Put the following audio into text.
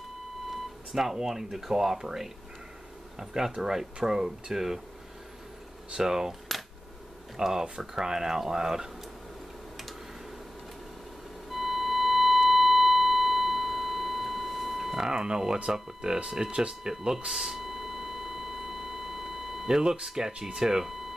It's not wanting to cooperate. I've got the right probe too. So, oh, for crying out loud. I don't know what's up with this. It looks sketchy too.